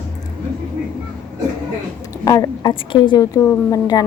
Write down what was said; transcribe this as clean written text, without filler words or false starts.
আর আজকে যেহেতু মানে রান্না।